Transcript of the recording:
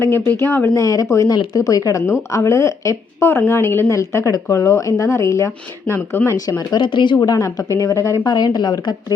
തുടങ്ങിയപ്പോഴേക്കും അവൾ നേരെ പോയി നിലത്ത് പോയി കിടന്നു. അവൾ എപ്പോൾ ഉറങ്ങുകയാണെങ്കിലും നിലത്തേ കിടക്കുള്ളൂ. എന്താണെന്നറിയില്ല, നമുക്ക് മനുഷ്യന്മാർക്ക് ഒരത്രയും ചൂടാണ്. അപ്പം പിന്നെ ഇവരുടെ കാര്യം പറയണ്ടല്ലോ, അവർക്ക് അത്രയും.